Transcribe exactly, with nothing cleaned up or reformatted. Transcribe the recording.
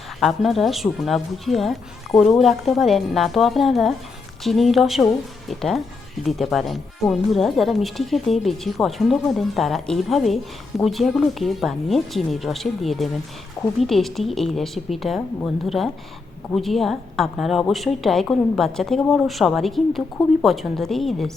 আপনারা শুকনা গুজিয়া করেও রাখতে পারেন, না তো আপনারা চিনির রসেও এটা দিতে পারেন। বন্ধুরা, যারা মিষ্টি খেতে বেশি পছন্দ করেন তারা এইভাবে গুজিয়াগুলোকে বানিয়ে চিনির রসে দিয়ে দেবেন। খুবই টেস্টি এই রেসিপিটা। বন্ধুরা, গুজিয়া আপনারা অবশ্যই ট্রাই করুন, বাচ্চা থেকে বড় সবারই কিন্তু খুবই পছন্দের এই রেসিপি।